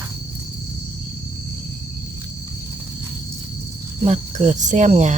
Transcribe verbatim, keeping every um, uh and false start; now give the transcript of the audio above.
มักเกิดแซมหญ้า